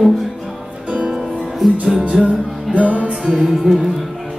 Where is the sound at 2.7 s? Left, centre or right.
Right.